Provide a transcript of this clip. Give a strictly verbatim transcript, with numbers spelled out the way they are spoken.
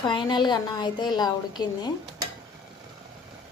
ఫైనల్గా అన్నం అయితే ఇలా ఉడికింది.